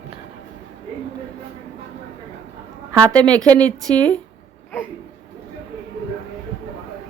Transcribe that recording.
হাতে মেখে নিচ্ছি।